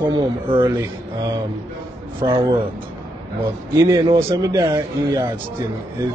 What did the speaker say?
Come home early from work. But he didn't know some die in yard still.